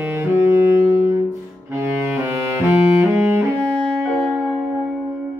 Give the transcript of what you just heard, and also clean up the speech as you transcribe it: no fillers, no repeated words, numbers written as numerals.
(no speech)